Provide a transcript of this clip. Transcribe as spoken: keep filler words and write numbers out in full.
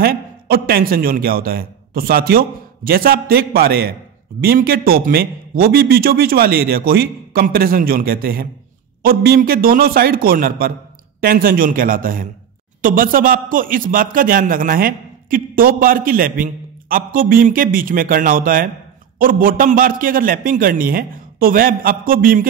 है और tension zone क्या होता है। तो साथियों, जैसा आप देख पा रहे हैं बीम के टॉप में वो भी बीचों बीच वाले एरिया को ही कंप्रेशन जोन कहते हैं और बीम के दोनों साइड कॉर्नर पर टेंशन जोन कहलाता है। तो बस अब आपको इस बात का ध्यान रखना है कि टॉप बार की लैपिंग आपको बीम के बीच में करना होता है और बॉटम बार की अगर लैपिंग करनी है तो वह आपको बीम के